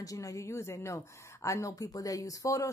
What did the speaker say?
engine are you using? No, I know people that use Photoshop.